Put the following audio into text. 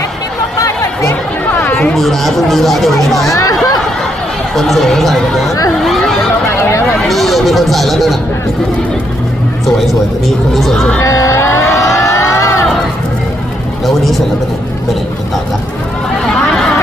พรุ่งนี้นะพรุ่งนี้รอดูเลยนะ คนสวยก็ใส่กันนะ นี่มีคนใส่แล้วด้วยนะ สวยสวยนี่คนนี้สวยสุด แล้ววันนี้เสร็จแล้วไปไหนไปไหนกันต่อจ๊ะ